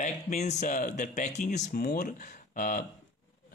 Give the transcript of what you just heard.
Packed means the packing is more.